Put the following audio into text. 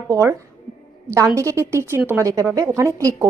পর ডান দিকে একটি তীর চিহ্ন তোমরা দেখতে পাবে, ওখানে ক্লিক করবে।